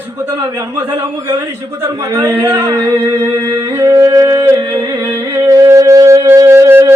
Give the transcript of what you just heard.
શિકોતરના વ્યાનમાં છે, અમુક વેળાની શિકોતર માતા.